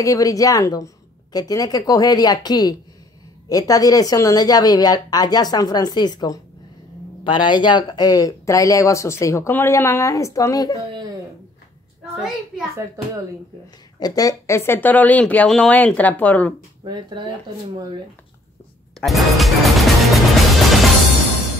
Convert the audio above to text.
Seguir brillando, que tiene que coger de aquí, esta dirección donde ella vive, allá San Francisco, para ella traerle algo a sus hijos. ¿Cómo le llaman a esto, amiga? Olimpia. Sector Olimpia. Este es sector Olimpia, uno entra por detrás de Tony Mueble.